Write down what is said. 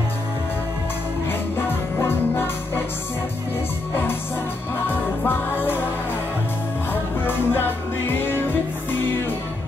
And I will not accept this as a part of my life. I will not live in fear.